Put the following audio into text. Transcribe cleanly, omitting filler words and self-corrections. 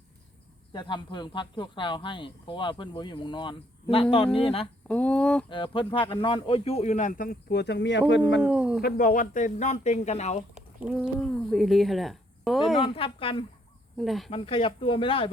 จะทำเพิงพักชั่วคราวให้ เพราะว่าเพิ่นบ่มีหมองนอนณตอนนี้นะ โอ้ เออเพิ่นพากันนอนโอ้ยจุอยู่นั่นทั้งผัวทั้งเมียเพิ่นมัน โอ้ เพิ่นบอกว่าเต็นนอนเต็งกันเอา โอ้อีหลีหั่นแหละโอ้ย แต่นอนทับกัน ได้ มันขยับตัวไม่ได้